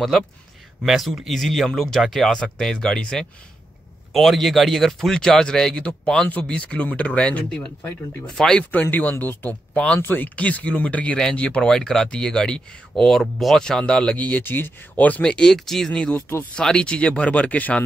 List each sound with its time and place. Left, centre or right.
0.8 s speech: centre
9.1 s speech: left
16.2 s speech: left
16.5 s speech: centre